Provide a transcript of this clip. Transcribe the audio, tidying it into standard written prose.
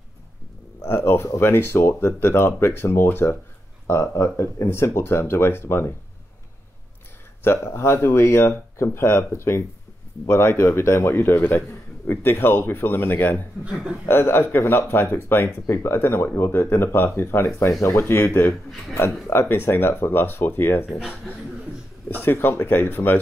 of any sort that aren't bricks and mortar, in simple terms, a waste of money. So how do we compare between what I do every day and what you do every day? We dig holes, we fill them in again. I've given up trying to explain to people. I don't know what you all do at dinner party, you try and explain, so what do you do? And I've been saying that for the last 40 years. It's too complicated for most.